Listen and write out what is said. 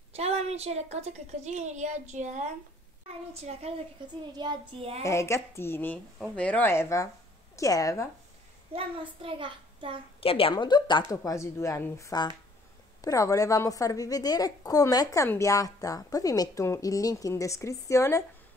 Ciao amici, la cosa che così di oggi è? Amici, la cosa che così di oggi è? È Gattini, ovvero Eva. Chi è Eva? La nostra gatta. Che abbiamo adottato quasi 2 anni fa. Però volevamo farvi vedere com'è cambiata. Poi vi metto il link in descrizione.